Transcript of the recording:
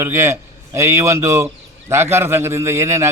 ಅವರಿಗೆ ಈ ಒಂದು ಸಹಕಾರ ಸಂಘದಿಂದ ಏನೇನು.